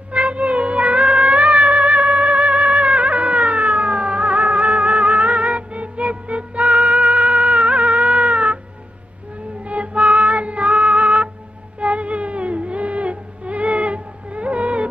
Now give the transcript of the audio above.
फरियाद जिसका सुनने वाला कर।